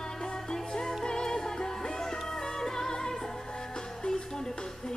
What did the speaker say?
Like a picture print by These wonderful things.